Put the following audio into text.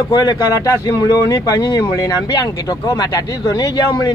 Kwa ile karatasi mlionipa nyinyi mliniambia nikitokea matatizo nije au?